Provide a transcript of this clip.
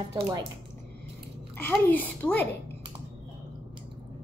Have to like, how do you split it?